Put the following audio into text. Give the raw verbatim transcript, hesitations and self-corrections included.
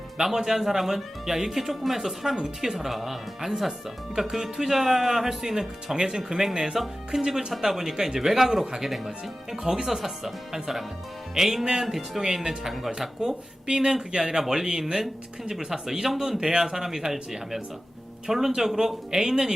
나머지 한 사람은 야, 이렇게 조그매서 사람이 어떻게 살아? 안 샀어. 그러니까 그 투자할 수 있는 그 정해진 금액 내에서 큰 집을 찾다 보니까 이제 외곽으로 가게 된 거지. 거기서 샀어. 한 사람은. A는 대치동에 있는 작은 걸 샀고 B는 그게 아니라 멀리 있는 큰 집을 샀어. 이 정도는 돼야 사람이 살지 하면서 결론적으로 A는